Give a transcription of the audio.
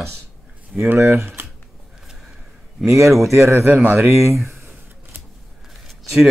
Müller, Miguel Gutiérrez del Madrid, Chile.